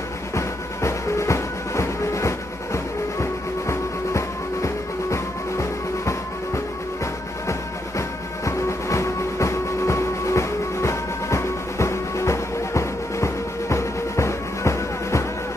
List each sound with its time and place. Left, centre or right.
0.4 s music: left
8.5 s train: left